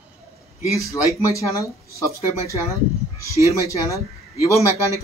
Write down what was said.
Please like my channel, subscribe my channel, share my channel. Yuva Mechanical.